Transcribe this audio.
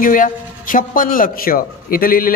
घेऊया. 56 लक्ष इथं लिहिलेलं.